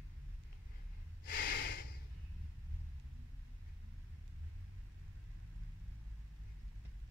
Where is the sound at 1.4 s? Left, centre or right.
Left.